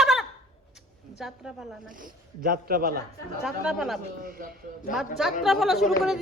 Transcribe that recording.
যাত্রাপালা নাকি? যাত্রাপালা। যাত্রাপালা, যাত্রাপালা শুরু করে।